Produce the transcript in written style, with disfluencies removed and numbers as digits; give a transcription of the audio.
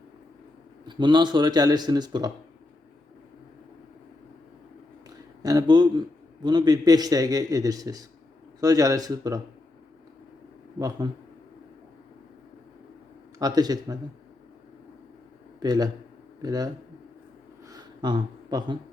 Bundan sonra gəlirsiniz bura. Yəni bunu bir 5 dəqiqə edirsiniz. Sonra gəlirsiniz bura. Baxın. Ateş etmədən. Belə, belə. Aha, baxın.